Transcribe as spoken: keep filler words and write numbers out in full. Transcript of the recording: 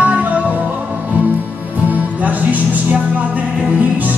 Daždi šuštia chladné.